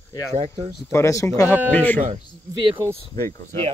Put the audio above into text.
Yeah. Tractors? Parece um carrapicho. Vehicles. Vehicles. Yeah.